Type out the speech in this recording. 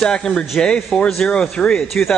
Stack number J403, a